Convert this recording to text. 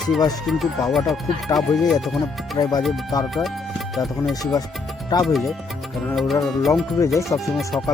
বাস কিন্তু পাওয়াটা খুব টাফ হয়ে যায়। এতক্ষণে প্রায় বাজে 12টা, তো এতক্ষণে AC bus tough হয়ে যায়, কারণ ওরা লং ট্যুরে যায় সবসময় সকাল।